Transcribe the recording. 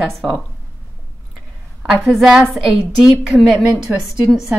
Successful. I possess a deep commitment to a student-centered